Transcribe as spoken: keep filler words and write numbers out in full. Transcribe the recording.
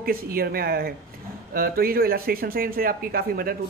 किस ईयर में आया है। तो ये जो इलस्ट्रेशन है इनसे आपकी काफ़ी मदद होगी।